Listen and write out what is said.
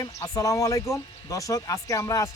আসসালামু আলাইকুম দর্শক, আজকে আমরা।